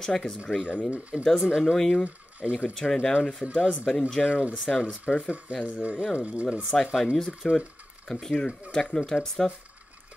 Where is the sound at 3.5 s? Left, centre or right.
Left.